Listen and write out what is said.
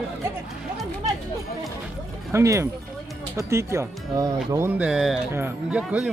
형님, 어떻게? 좋은데 예. 이제 거의.